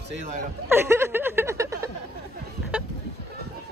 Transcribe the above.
See you later.